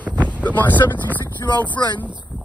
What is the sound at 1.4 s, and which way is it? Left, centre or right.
Speech, left.